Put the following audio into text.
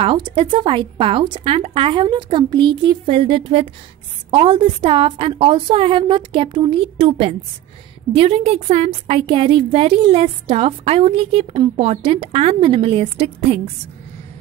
It's a white pouch and I have not completely filled it with all the stuff, and also I have not kept only 2 pens. During exams, I carry very less stuff. I only keep important and minimalistic things.